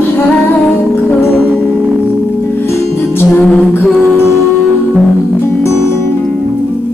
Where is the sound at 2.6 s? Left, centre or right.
Left.